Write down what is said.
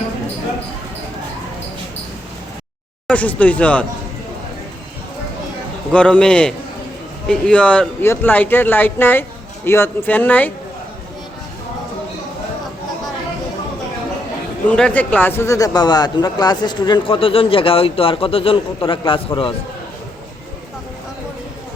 অসুস্থ হইছ গরমে? ইয়ত লাইট নাই, ইয়ত ফ্যান নাই। তোমরা যে ক্লাস হচ্ছে বাবা, তোমরা ক্লাসের স্টুডেন্ট কতজন জায়গা হইতো আর কতজন তোরা ক্লাস করস?